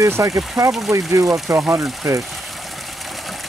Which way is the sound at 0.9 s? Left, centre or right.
Right.